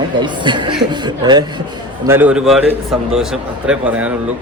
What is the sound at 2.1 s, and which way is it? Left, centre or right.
A man's voice, centre.